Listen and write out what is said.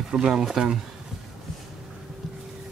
Problemów ten.